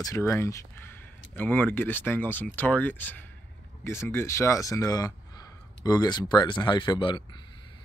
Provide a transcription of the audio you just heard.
To the range, and we're going to get this thing on some targets, get some good shots, and we'll get some practice. And how you feel about it?